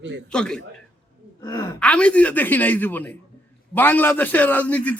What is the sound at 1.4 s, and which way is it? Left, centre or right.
A woman's voice, centre.